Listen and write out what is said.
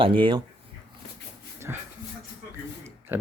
아니에요. 자, 잘.